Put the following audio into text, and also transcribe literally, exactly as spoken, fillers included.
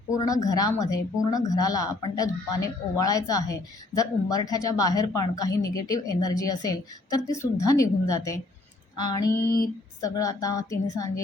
पूर्ण घरामध्ये, पूर्ण घराला आपण त्या धुपाने ओवाळायचं आहे. जर उंबरठ्याच्या बाहेर पण काही निगेटिव्ह एनर्जी असेल तर तीसुद्धा निघून जाते. आणि सगळं आता तिन्हीसांजे.